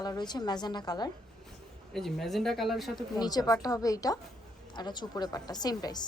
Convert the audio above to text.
Colour রয়েছে magenta colour. এই যে ম্যাজেন্ডা কালারের সাথে নিচে পাটটা হবে এইটা, আর হচ্ছে উপরে পাটটা সেম প্রাইস।